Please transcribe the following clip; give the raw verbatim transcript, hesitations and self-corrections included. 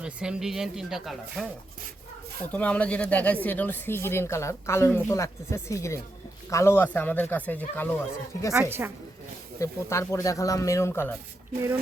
Same design, তিনটা colour. হ্যাঁ, প্রথমে আমরা যেটা দেখাচ্ছি এটা হলো sea green colour, কালোর মতো লাগতেছে, সি গ্রিন। কালো আছে আমাদের কাছে, যে কালো আছে, ঠিক আছে? আচ্ছা। তারপর- তারপরে দেখালাম maroon colour. Maroon.